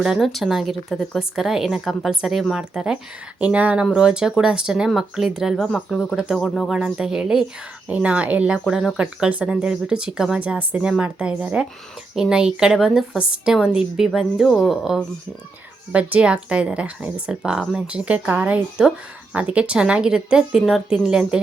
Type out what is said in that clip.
ಕೂಡ ಚೆನ್ನಾಗಿರುತ್ತೆ. ಅದಕ್ಕೋಸ್ಕರ ಇನ್ನು ಕಂಪಲ್ಸರಿ ಮಾಡ್ತಾರೆ. ಇನ್ನು ನಮ್ಮ ರೋಜಾ ಕೂಡ ಅಷ್ಟೇ, ಮಕ್ಕಳಿದ್ರಲ್ವ, ಮಕ್ಳಿಗೂ ಕೂಡ ತೊಗೊಂಡು ಹೋಗೋಣ ಅಂತ ಹೇಳಿ ಇನ್ನು ಎಲ್ಲ ಕೂಡ ಕಟ್ ಕಳ್ಸೋಣ ಅಂತ ಹೇಳ್ಬಿಟ್ಟು ಚಿಕ್ಕಮ್ಮ ಜಾಸ್ತಿನೇ ಮಾಡ್ತಾಯಿದ್ದಾರೆ. ಇನ್ನು ಈ ಕಡೆ ಬಂದು ಫಸ್ಟೇ ಒಂದು ಇಬ್ಬಿ ಬಂದು ಬಜ್ಜಿ ಹಾಕ್ತಾಯಿದ್ದಾರೆ. ಇದು ಸ್ವಲ್ಪ ಮೆಣಸಿನ್ಕಾಯಿ ಖಾರ ಇತ್ತು, ಅದಕ್ಕೆ ಚೆನ್ನಾಗಿರುತ್ತೆ, ತಿನ್ನೋರು ತಿನ್ನಲಿ ಅಂತ.